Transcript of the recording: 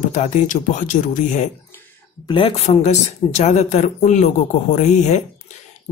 बता दें जो बहुत ज़रूरी है। ब्लैक फंगस ज़्यादातर उन लोगों को हो रही है।